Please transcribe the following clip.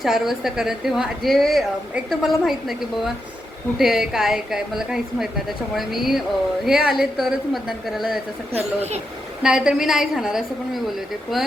4 वाजता, कारण तेव्हा जे एक तर मला माहीत नाही की बाबा कुठे आहे, काय आहे, काय मला काहीच माहीत नाही. त्याच्यामुळे मी हे आले तरच मतदान करायला जायचं असं ठरलं होतं, नाहीतर मी नाही जाणार असं पण मी बोलले होते. पण.